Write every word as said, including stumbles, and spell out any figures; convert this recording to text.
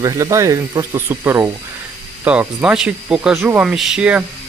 Виглядає він просто суперово. Так, значить, покажу вам іще.